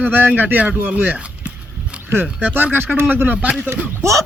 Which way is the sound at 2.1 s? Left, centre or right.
Right.